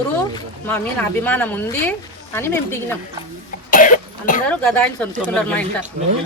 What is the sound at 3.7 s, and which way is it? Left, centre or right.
Cough, left.